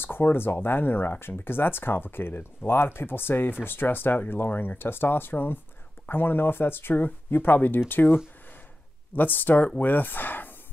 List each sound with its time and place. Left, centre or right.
0.0 s speech: left